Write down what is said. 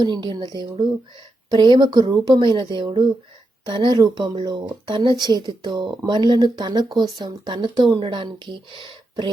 నిండి ఉన్న దేవుడు, ప్రేమకు రూపమైన దేవుడు తన రూపంలో తన చేతితో మనలను తన కోసం తనతో ఉండడానికి.